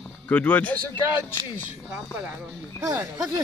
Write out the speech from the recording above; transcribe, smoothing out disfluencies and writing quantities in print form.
Goodwood. There's some garden cheese. Can't put that on you. Have you?